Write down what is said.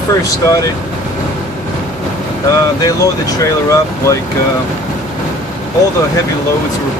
First started, they load the trailer up, like all the heavy loads were